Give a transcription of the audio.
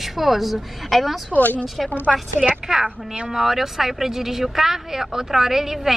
Esposo. Aí vamos supor, a gente quer compartilhar carro, né? Uma hora eu saio pra dirigir o carro e outra hora ele vem.